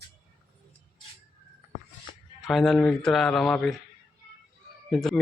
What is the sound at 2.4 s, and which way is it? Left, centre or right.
Speech, centre.